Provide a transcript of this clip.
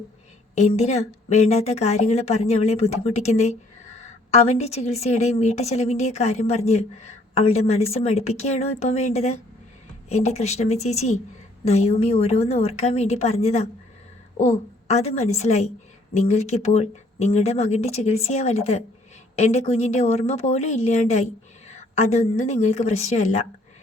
എന്തിനാ വേണ്ടാത്ത കാര്യങ്ങൾ പറഞ്ഞ് അവളെ ബുദ്ധിമുട്ടിക്കുന്നേ? അവന്റെ ചികിത്സയുടെയും വീട്ടു ചെലവിന്റെയും കാര്യം പറഞ്ഞ് അവളുടെ മനസ്സ് മടുപ്പിക്കുകയാണോ ഇപ്പം വേണ്ടത്? എന്റെ കൃഷ്ണമ്മ ചേച്ചി, നയോമി ഓരോന്ന് ഓർക്കാൻ വേണ്ടി പറഞ്ഞതാ. ഓ, അത് മനസ്സിലായി. നിങ്ങൾക്കിപ്പോൾ നിങ്ങളുടെ മകന്റെ ചികിത്സയാ വലുത്. എന്റെ കുഞ്ഞിന്റെ ഓർമ്മ പോലും ഇല്ലാണ്ടായി. അതൊന്നും നിങ്ങൾക്ക് പ്രശ്നമല്ല.